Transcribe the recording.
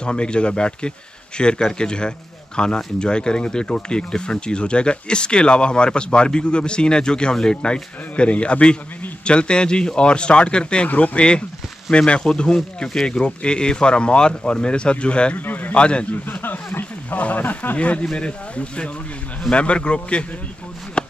तो हम एक जगह बैठ के शेयर करके जो है खाना एंजॉय करेंगे, तो ये टोटली एक डिफरेंट चीज़ हो जाएगा। इसके अलावा हमारे पास बारबेक्यू का भी सीन है जो कि हम लेट नाइट करेंगे। अभी चलते हैं जी और स्टार्ट करते हैं। ग्रुप ए में मैं खुद हूँ क्योंकि group A for अमार, और मेरे साथ जो है आ जाएं जी, और ये है जी मेरे दूसरे मेंबर ग्रुप के।